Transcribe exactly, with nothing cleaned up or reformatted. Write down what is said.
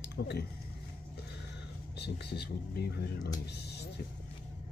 Okay, I think this would be very nice step.